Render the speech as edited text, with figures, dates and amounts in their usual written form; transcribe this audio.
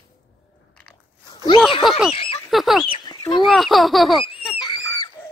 Whoa! Whoa!